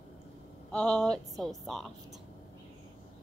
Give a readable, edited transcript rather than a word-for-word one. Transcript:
Oh, it's so soft.